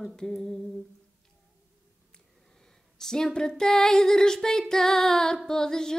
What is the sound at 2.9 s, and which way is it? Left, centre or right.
Speech, centre.